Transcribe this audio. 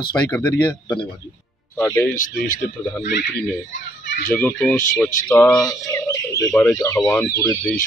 सफाई करदे रहिए। धन्यवाद जी। साढ़े इस देश दे प्रधानमंत्री ने जदों तो स्वच्छता दे बारे च आह्वान पूरे देश।